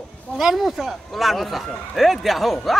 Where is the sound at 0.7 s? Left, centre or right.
Centre.